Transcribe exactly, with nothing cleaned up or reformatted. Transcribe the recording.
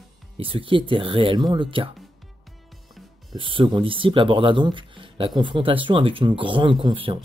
Et ce qui était réellement le cas. Le second disciple aborda donc la confrontation avec une grande confiance.